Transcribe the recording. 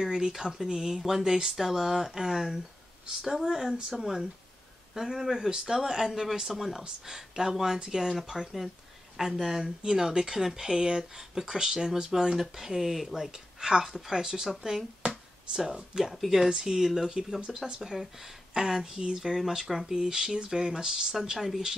Security company. One day Stella and someone, I don't remember who, Stella and there was someone else that wanted to get an apartment, and then, you know, they couldn't pay it, but Christian was willing to pay like half the price or something. So yeah, because he low-key becomes obsessed with her, and he's very much grumpy. She's very much sunshine because she